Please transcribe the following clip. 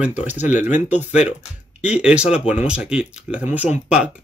Este es el elemento 0. Y esa la ponemos aquí. Le hacemos un pack.